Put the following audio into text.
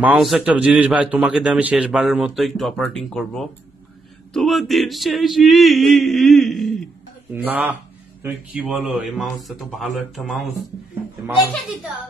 Mouse একটা জিনিস ভাই, তোমাকে দিয়ে আমি শেষবারের মতো একটু অপারেটিং করব। তোমার দিন শেষই না। তুমি কি বলো, এই মাউস তো ভালো একটা মাউস। রেখে দিতে হবে।